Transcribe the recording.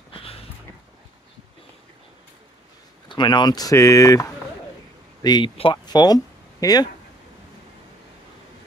Coming on to the platform here.